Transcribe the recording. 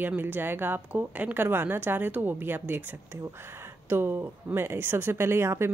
मिल जाएगा आपको, एंड करवाना चाह रहे हो तो वो भी आप देख सकते हो। तो मैं सबसे पहले यहाँ पे।